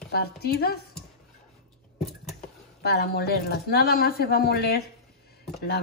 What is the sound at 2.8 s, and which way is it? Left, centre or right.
Speech, left.